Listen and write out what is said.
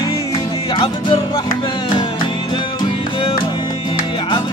عبد الرحمن يداوي يداوي عبد.